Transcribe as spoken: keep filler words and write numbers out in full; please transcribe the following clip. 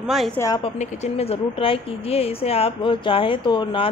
इसे आप अपने किचन में ज़रूर ट्राई कीजिए। इसे आप चाहे तो ना।